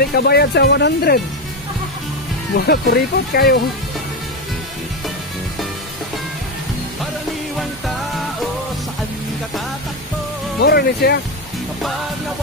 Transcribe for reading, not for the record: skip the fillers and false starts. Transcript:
Kabayad sa 100. Mga kuripot kayo. Karaniwang tao, saan ka tatakbo? Mura ni siya. Kapag.